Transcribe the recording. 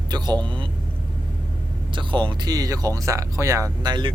เจ้าของที่เจ้าของสระเขาอยากได้ลึก